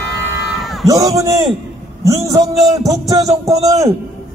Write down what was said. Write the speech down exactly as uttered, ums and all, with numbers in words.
여러분이 윤석열 독재 정권을